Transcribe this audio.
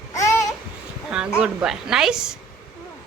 ହଁ, good boy, nice.